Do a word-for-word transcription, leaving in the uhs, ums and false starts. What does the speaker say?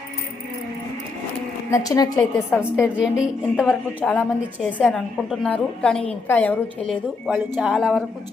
నచ్చినట్లయితే సబ్స్క్రైబ్ చేయండి. ఇంతవరకు చాలామంది చేశాను అనుకుంటున్నారు, కానీ ఇంకా ఎవరూ చేయలేదు. వాళ్ళు చాలా వరకు.